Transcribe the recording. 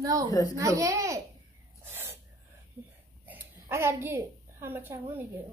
No, not yet. I gotta get how much I want to get.